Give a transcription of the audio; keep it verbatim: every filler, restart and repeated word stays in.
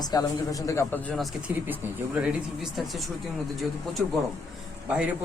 আজকে আলমগীর ফ্যাশন থেকে আপনাদের জন্য আজকে থ্রি পিস নিয়ে, যেগুলো ready three piece থাকছে সুতির মধ্যে, যেহেতু প্রচুর গরম বাইরে।